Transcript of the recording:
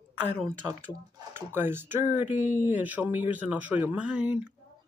I don't talk to guys dirty and show me yours and I'll show you mine.